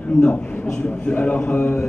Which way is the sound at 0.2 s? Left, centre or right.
Centre.